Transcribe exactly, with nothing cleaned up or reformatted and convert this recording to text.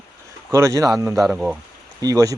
그러지는 않는다는 거. 이것이.